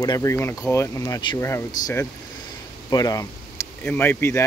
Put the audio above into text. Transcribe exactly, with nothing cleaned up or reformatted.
Whatever you want to call it, and I'm not sure how it's said, but um, it might be that.